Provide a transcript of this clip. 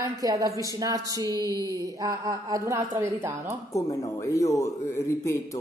Anche ad avvicinarci ad un'altra verità, no? Come no? E io ripeto.